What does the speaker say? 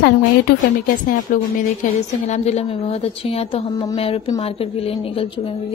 YouTube family, कैसे हैं आप लोग? उम्मीद है खैरियत से। अल्हम्दुलिल्लाह मैं बहुत अच्छी हूँ। तो हम मैं और अपनी मार्केट के लिए निकल चुके हैं।